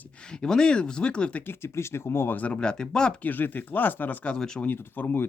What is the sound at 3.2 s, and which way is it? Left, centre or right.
Speech, left.